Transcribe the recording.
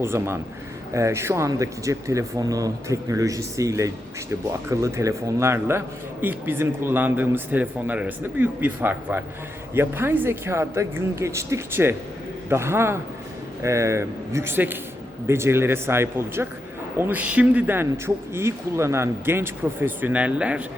O zaman şu andaki cep telefonu teknolojisiyle, işte bu akıllı telefonlarla ilk bizim kullandığımız telefonlar arasında büyük bir fark var. Yapay zekada gün geçtikçe daha yüksek becerilere sahip olacak. Onu şimdiden çok iyi kullanan genç profesyoneller.